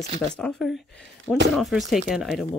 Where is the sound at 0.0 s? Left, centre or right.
Right.